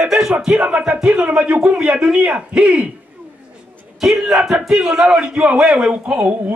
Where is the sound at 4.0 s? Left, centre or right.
Centre.